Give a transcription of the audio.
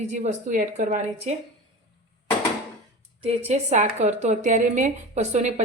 બીજી વસ્તુ એડ કરવાની છે, તે છે સાકર. તો અત્યારે મેં 200.